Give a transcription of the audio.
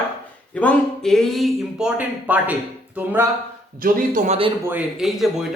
এবং এই ইম্পর্টেন্ট পার্টে তোমরা যদি তোমাদের বইয়ের এই যে বইটা